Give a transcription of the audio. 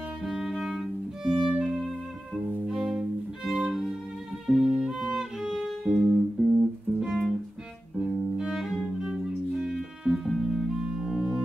(no speech)